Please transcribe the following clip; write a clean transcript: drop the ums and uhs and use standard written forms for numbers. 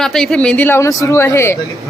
आता इथे मेहंदी लावणं सुरू आहे.